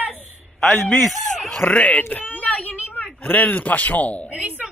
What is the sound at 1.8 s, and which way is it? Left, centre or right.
A woman's voice, left.